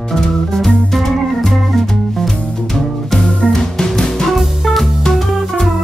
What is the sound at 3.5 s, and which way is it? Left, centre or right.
Music, centre.